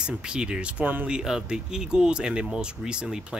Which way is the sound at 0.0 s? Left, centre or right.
Centre.